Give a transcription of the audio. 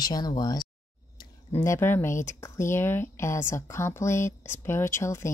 Was never made clear as a complete spiritual thing.